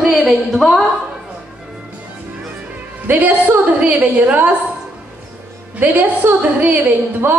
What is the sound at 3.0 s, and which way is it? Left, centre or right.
A woman's voice, right.